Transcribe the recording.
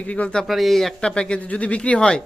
বিক্রি করতে আপনার এই একটা প্যাকেজ যদি বিক্রি হয়।